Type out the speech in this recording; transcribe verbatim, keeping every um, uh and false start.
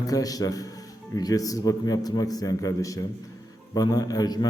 Arkadaşlar, ücretsiz bakım yaptırmak isteyen kardeşlerim bana Ercüment